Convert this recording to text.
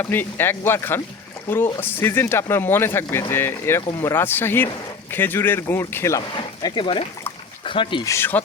আপনি একবার খান, পুরো সিজনটা আপনার মনে থাকবে যে এরকম রাজশাহীর খেজুরের গুড় খেলাম, একেবারে খাঁটি।